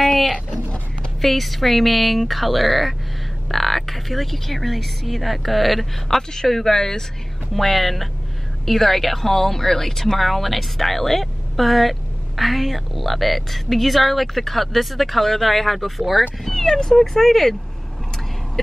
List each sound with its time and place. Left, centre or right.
0.3 s speech: left
1.2 s speech: centre